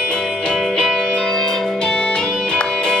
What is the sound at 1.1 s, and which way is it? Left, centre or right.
Organ, centre.